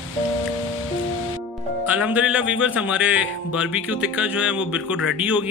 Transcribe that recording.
अल्हम्दुलिल्लाह व्यूअर्स, हमारे बारबेक्यू टिक्का जो है वो बिल्कुल रेडी हो गई।